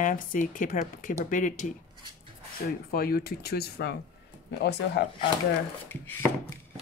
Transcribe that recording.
NFC capability, so for you to choose from. We also have other.